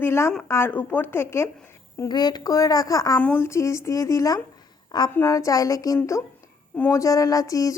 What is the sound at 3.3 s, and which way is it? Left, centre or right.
A woman's voice, left.